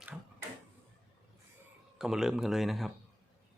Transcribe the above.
ครับ ก็มาเริ่มกันเลยนะครับ